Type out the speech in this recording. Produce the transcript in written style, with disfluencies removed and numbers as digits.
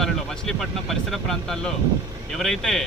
మచిలీపట్నం పరిసర ప్రాంతాల్లో ఎవరైతే